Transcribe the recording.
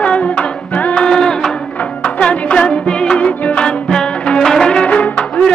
Üzülsən, səni qəmli görəndə.